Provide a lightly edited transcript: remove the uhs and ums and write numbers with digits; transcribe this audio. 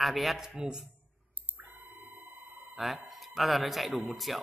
ABS Move. Đấy, bao giờ nó chạy đủ 1 triệu.